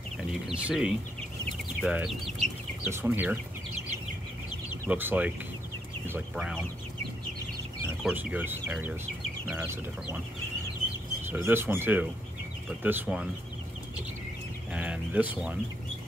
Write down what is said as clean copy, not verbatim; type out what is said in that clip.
And you can see that this one here looks like he's like brown. And of course he goes, there he is. Nah, that's a different one. So this one too, but this one and this one.